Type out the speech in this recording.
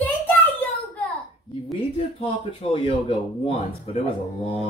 Did that yoga? We did Paw Patrol yoga once, but it was a long